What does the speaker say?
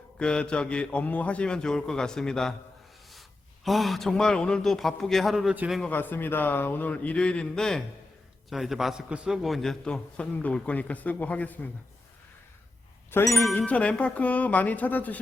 그 저기 업무 하시면 좋을 것 같습니다. 아, 정말 오늘도 바쁘게 하루를 지낸 것 같습니다. 오늘 일요일인데, 자, 이제 마스크 쓰고 이제 또 손님도 올 거니까 쓰고 하겠습니다. 저희 인천 엠파크 많이 찾아주시면.